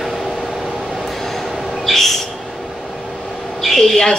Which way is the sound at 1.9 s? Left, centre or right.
Centre.